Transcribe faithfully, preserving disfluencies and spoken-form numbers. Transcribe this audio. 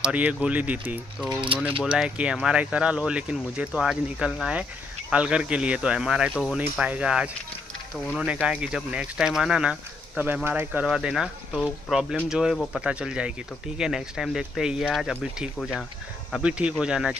और ये गोली दी थी। तो उन्होंने बोला है कि M R I करा लो, लेकिन मुझे तो आज निकलना है पालघर के लिए, तो M R I तो हो नहीं पाएगा आज। तो उन्होंने कहा है कि जब नेक्स्ट टाइम आना ना तब M R I करवा देना, तो प्रॉब्लम जो है वो पता चल जाएगी। तो ठीक है, नेक्स्ट टाइम देखते हैं। ये आज अभी ठीक हो जा अभी ठीक हो जाना।